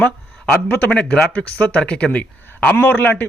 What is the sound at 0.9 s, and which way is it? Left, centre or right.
Speech, centre.